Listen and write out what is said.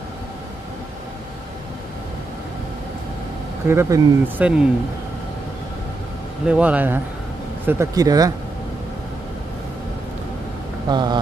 คือถ้าเป็นเส้น เรียกว่าอะไรนะ เศรษฐกิจนะ